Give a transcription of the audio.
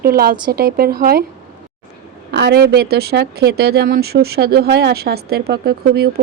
একটু লালচে টাইপের হয়। আর এই বেতো শাক খেতেও যেমন সুস্বাদু হয় আর স্বাস্থ্যের পক্ষে খুবই।